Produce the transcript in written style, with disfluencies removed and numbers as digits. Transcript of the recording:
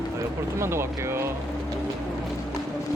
아, 옆으로 좀만 더 갈게요.